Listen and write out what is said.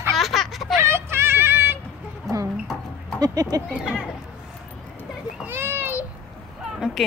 Okay.